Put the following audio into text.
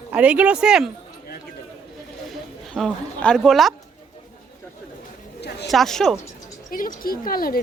আর এইগুলো সেম। ও, আর গোলাপ 400। এগুলো কি কালারের?